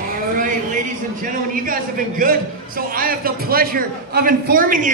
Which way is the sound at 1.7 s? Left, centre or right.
Right.